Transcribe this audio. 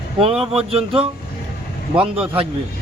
15 পর্যন্ত বন্ধ থাকবে।